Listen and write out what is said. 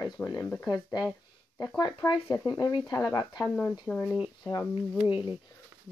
One in because they're quite pricey. I think they retail about 10.99 each, so I'm really,